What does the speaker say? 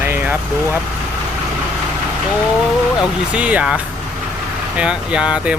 นี่ครับดูครับ โอ้ LGC อ่ะ เนี่ยยาเต็ม